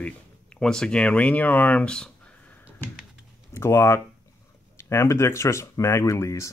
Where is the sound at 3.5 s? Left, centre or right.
Left.